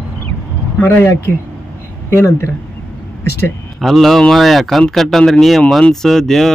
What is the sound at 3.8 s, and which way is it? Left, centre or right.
Speech, centre.